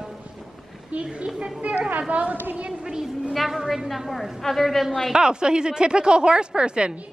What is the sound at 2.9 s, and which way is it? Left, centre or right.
Speech, centre.